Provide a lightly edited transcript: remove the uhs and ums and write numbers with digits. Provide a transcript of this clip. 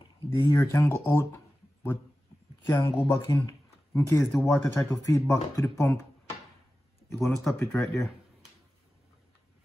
The air can go out, but can't go back in. In case the water try to feed back to the pump, you're gonna stop it right there.